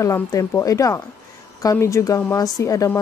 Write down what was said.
Dalam tempoh edah. Kami juga masih ada.